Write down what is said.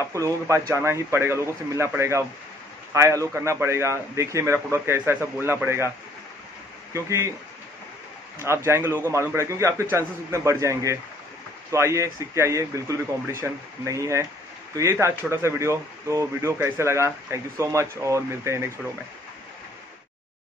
आपको लोगों के पास जाना ही पड़ेगा, लोगों से मिलना पड़ेगा, हाय हेलो करना पड़ेगा, देखिए मेरा प्रोडक्ट कैसा है, ऐसा बोलना पड़ेगा, क्योंकि आप जाएंगे लोगों को मालूम पड़ेगा, क्योंकि आपके चांसेस उतने बढ़ जाएंगे। तो आइए सीख के आइए, बिल्कुल भी कंपटीशन नहीं है। तो यही था आज छोटा सा वीडियो। तो वीडियो कैसे लगा, thank you so much, और मिलते हैं नेक्स्ट वीडियो में।